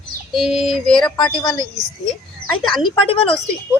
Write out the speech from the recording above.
ఈ వేరే పార్టీ వాళ్ళు ఇస్తే అయితే అన్ని పార్టీ వాళ్ళు వస్తాయి.